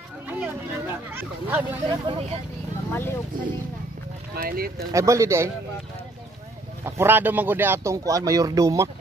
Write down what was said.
Ay bali di ay. Apurado man gud atong kuan mayordoma.